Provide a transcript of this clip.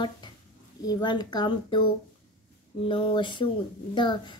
Even come to know soon. The